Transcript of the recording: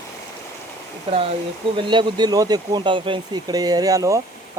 ఇక్కడ ఎక్కువ వెళ్ళే కొద్దీ లోతు ఎక్కువ ఉంటుంది ఫ్రెండ్స్ ఇక్కడ ఏరియాలో.